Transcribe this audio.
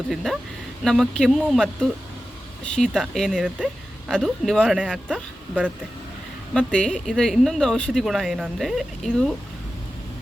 ನಮ್ಮ ಕೆಮ್ಮು ಮತ್ತು ಶೀತ ಏನಿರುತ್ತೆ ಅದು ನಿವಾರಣೆ ಆಗ್ತಾ ಬರುತ್ತೆ. ಮತ್ತು ಇದು ಇನ್ನೊಂದು ಔಷಧಿ ಗುಣ ಏನು ಅಂದರೆ ಇದು.